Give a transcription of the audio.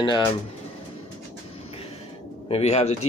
And maybe you have the